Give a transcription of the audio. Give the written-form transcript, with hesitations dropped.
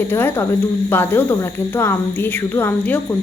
খেতে হয়, তবে দুধ বাদেও তোমরা কিন্তু আম দিয়ে, শুধু আম দিয়েও।